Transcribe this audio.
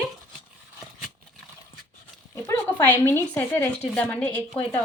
ఇప్పుడు ఒక 5 మినిట్స్ అయితే రెస్ట్ ఇద్దామండి, ఎక్కువ అయితే.